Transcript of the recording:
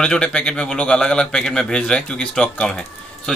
छोटे छोटे पैकेट में वो लोग अलग अलग पैकेट में भेज रहे हैं क्योंकि स्टॉक कम है।